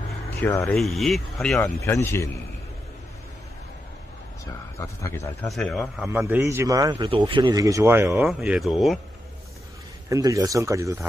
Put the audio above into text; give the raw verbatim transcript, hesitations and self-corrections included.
기아 레이 화려한 변신. 자, 따뜻하게 잘 타세요. 암만 레이지만 그래도 옵션이 되게 좋아요. 얘도 핸들 열선까지도 다.